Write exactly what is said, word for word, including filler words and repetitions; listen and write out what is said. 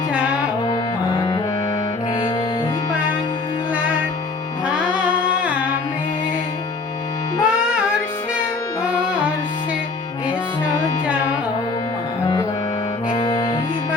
যাও মাগো এই বাংলার ধামে, বর্ষে বর্ষে এসো যাও মাগো এই।